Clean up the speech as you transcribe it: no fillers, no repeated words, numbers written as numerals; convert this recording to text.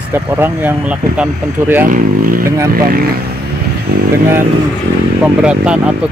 Setiap orang yang melakukan pencurian dengan pemberatan atau